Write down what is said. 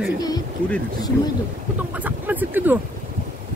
ཀུ་རེ་འདི་ཞིམ་པོ་འདུག་གདོང་པ་ཚང་མ་ཚིག་གི་འདུག།